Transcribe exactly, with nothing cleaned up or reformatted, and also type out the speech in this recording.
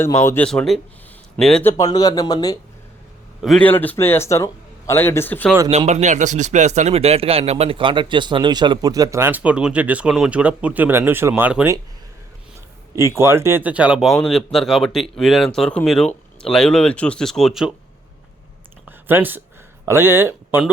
మా ఉద్దేశం అండి. నేనైతే పండు గారి నెంబర్ని వీడియోలో డిస్ప్లే చేస్తాను. అలాగే డిస్క్రిప్షన్లో ఒక నెంబర్ని, అడ్రస్ డిస్ప్లే చేస్తాను. మీరు డైరెక్ట్గా ఆయన నెంబర్ని కాంటాక్ట్ చేస్తున్న అన్ని విషయాలు పూర్తిగా, ట్రాన్స్పోర్ట్ గురించి, డిస్కౌంట్ గురించి కూడా పూర్తిగా మీరు అన్ని విషయాలు మాట్లాడుకొని, ఈ క్వాలిటీ అయితే చాలా బాగుందని చెప్తున్నారు కాబట్టి వీలైనంత వరకు మీరు లైవ్లో వెళ్ళి చూసి తీసుకోవచ్చు ఫ్రెండ్స్. అలాగే పండు.